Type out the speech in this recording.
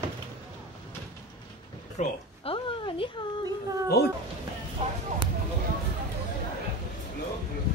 哦，你好。哦。